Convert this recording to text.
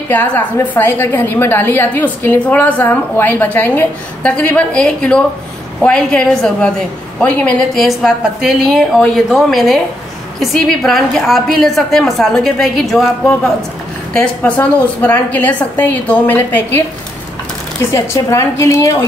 प्याज आखिर में फ्राई करके हलीम में डाली जाती है, उसके लिए थोड़ा सा हम ऑयल बचाएंगे। तकरीबन 1 किलो ऑयल की हमें ज़रूरत है। और ये मैंने तेज़पात पत्ते लिए और ये दो मैंने किसी भी ब्रांड के आप भी ले सकते हैं, मसालों के पैकेट जो आपको टेस्ट पसंद हो उस ब्रांड के ले सकते हैं। ये दो मैंने पैकेट किसी अच्छे ब्रांड के लिए। और